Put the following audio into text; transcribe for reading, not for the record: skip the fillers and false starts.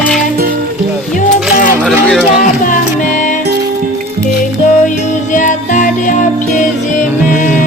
ရိုးသားကြိုးစားပါမယ်။ အိမ်သို့ယူစရာသားတယောက်ဖြစ်စေမယ်။